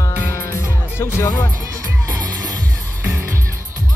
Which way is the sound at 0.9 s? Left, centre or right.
Left.